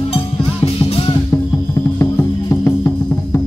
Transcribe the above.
(no speech)